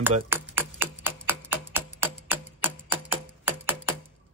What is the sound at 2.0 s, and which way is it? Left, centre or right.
Music, centre.